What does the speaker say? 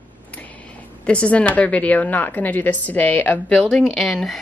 This is another video, not gonna do this today, of building in